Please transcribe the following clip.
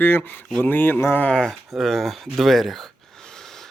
Вони на дверях.